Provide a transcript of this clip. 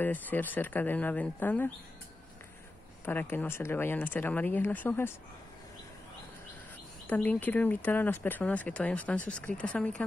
Puede ser cerca de una ventana para que no se le vayan a hacer amarillas las hojas. También quiero invitar a las personas que todavía no están suscritas a mi canal.